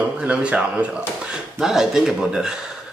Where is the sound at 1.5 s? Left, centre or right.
Centre.